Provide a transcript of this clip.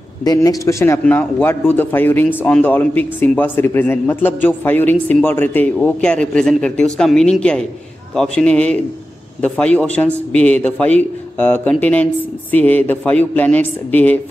Then next question है अपना, what do the five rings on the Olympic symbols represent? मतलब जो five ring symbol रहते हैं वो क्या रिप्रेजेंट करते हैं, उसका मीनिंग क्या है? तो ऑप्शन ए है the five oceans, B है the five continents, सी है the five planets, D है।